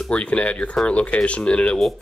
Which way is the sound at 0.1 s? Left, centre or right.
Left.